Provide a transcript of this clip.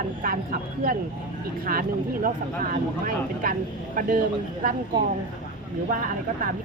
การขับเคลื่อนอีกขาหนึ่งที่นอกสภาหรือไม่เป็นการประเดิมลั่นกอง หรือว่าอะไรก็ตามที่